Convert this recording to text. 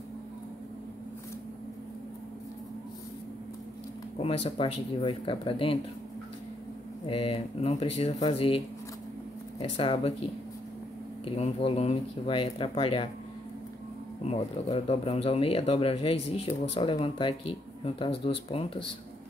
Como essa parte aqui vai ficar para dentro, não precisa fazer essa aba aqui. Cria um volume que vai atrapalhar o módulo. Agora dobramos ao meio, a dobra já existe, eu vou só levantar aqui, juntar as duas pontas.